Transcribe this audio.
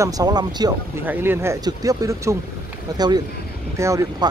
165 triệu thì hãy liên hệ trực tiếp với Đức Trung theo điện thoại.